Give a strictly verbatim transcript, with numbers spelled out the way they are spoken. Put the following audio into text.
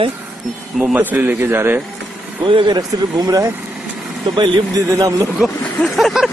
वो मछली लेके जा रहे हैं। कोई अगर रास्ते पे घूम रहा है तो भाई लिफ्ट दे देना हम लोग को।